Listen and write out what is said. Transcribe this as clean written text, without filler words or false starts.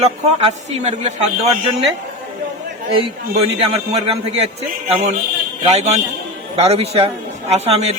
লক্ষ্য আসছি ইমারগুলো সাথ দেওয়ার জন্যে। এই বইনিটা আমার কুমারগ্রাম থেকে যাচ্ছে, এমন রায়গঞ্জ, বারোবিশা, আসামের।